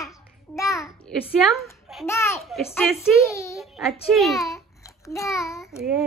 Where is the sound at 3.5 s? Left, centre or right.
Centre.